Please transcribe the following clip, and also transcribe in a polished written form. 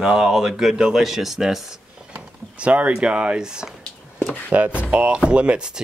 All the good deliciousness. Sorry guys, that's off limits to